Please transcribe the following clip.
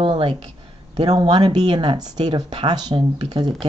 Like, they don't want to be in that state of passion because it